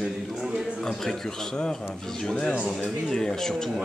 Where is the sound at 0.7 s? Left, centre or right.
Centre.